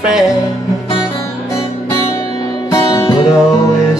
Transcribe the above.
Friend, but always.